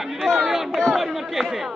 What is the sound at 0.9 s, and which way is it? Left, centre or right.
Speech, centre.